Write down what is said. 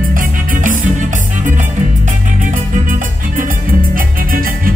(no speech)